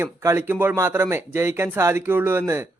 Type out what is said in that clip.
കളിക്കുമ്പോൾ മാത്രമേ ജയിക്കാൻ സാധിക്കുകയുള്ളൂ എന്ന്.